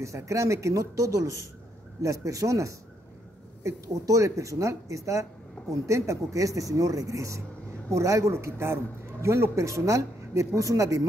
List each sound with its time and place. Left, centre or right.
0.0 s speech: right